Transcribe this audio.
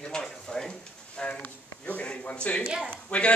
A microphone, and you're going to need one too. Yeah. We're going